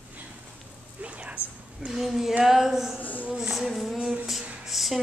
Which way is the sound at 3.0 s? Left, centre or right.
Left.